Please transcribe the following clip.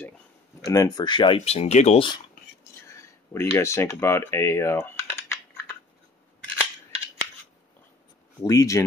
And then for shipes and giggles, what do you guys think about a Legion